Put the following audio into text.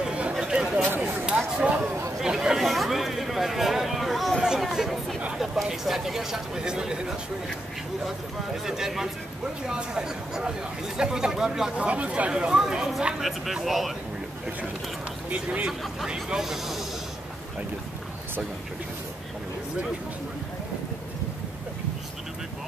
Is it dead money? What are the odds right now? What are the odds? This is for the web.com. That's a big wallet. We get pictures of Big green. Green go. I get segment pictures though. This is the new big wallet.